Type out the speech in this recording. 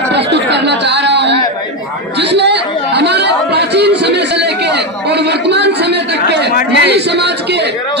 प्रस्तुत करना चाह रहा हूँ, जिसमें हमारे प्राचीन समय से लेके और वर्तमान समय तक के माली समाज के।